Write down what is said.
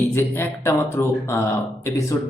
যে একটা মাত্র এপিসোড।